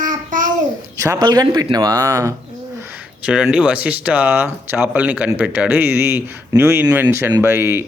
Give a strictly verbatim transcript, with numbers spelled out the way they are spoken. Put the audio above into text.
చేపలు కనిపెట్టినావా? చూడండి, వశిష్ఠ చేపల్ని కనిపెట్టాడు. ఇది new invention by.